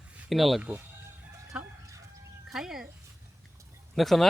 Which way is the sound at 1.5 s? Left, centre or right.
Centre.